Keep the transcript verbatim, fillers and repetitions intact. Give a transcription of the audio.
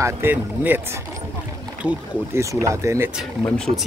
Latè nèt. Tout kote sou latè nèt. Mwen m soti.